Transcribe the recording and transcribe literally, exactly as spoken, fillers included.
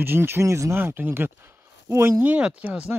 Люди ничего не знают, они говорят, ой, нет, я знаю.